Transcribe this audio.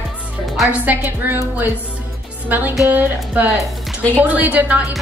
Our second room was smelling good, but totally did not even